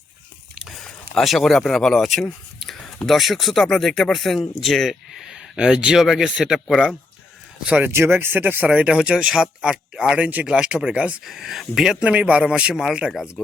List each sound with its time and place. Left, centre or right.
0.7 s speech: centre
2.6 s a sound: centre
3.1 s speech: centre
7.8 s speech: right
8.7 s speech: centre
11.3 s speech: centre
11.9 s speech: centre